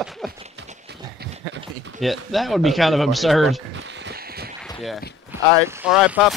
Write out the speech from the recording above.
Yeah, that would be kind of absurd. Yeah. All right, Pop.